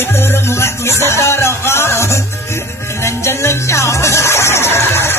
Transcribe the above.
Ituro mo nga kung saan. Ituturo ko? Nandyan lang siya. Oh.